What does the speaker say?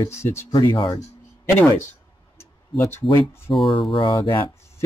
It's pretty hard. Anyways, let's wait for that.